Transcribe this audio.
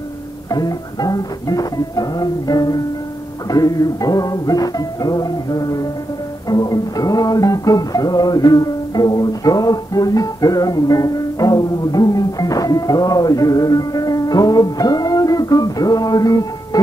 Прекрасне світання, криваве світання, кобзарю, кобзарю, в очах твоїх темно, а в думці світає. Кобзарю, кобзарю.